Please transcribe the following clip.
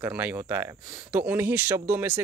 करना ही होता है। तो उन्हीं शब्दों में से।